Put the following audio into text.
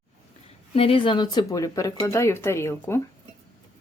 Нарізану цибулю перекладаю в тарілку.